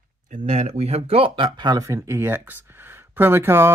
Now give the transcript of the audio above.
And then we have got that Palafin EX promo card.